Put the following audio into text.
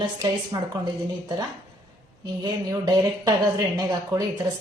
Slice ಮಾಡ್ಕೊಂಡಿದ್ದೀನಿ ಈ ಥರ. ಹೀಗೆ ನೀವು ಡೈರೆಕ್ಟ್ ಆಗಾದ್ರೂ ಎಣ್ಣೆಗೆ ಹಾಕೊಳ್ಳಿ ಈ ಥರ.